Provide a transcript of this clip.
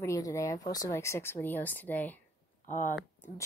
Video today. I posted like 6 videos today.